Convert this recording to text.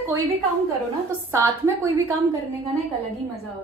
कोई भी काम करो ना तो साथ में कोई भी काम करने का ना एक अलग ही मजा।